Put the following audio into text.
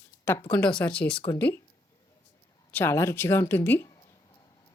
తప్పకుండా ఒకసారి చేసుకోండి, చాలా రుచిగా ఉంటుంది.